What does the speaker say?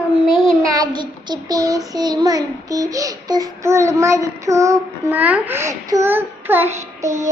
Mummy ही मॅजिकची pencil म्हणती, तू स्कूलमध्ये खूप ना खूप फर्स्ट.